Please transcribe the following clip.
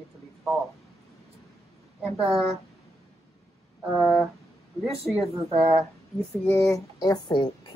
Lift off. And this is the ECA assay.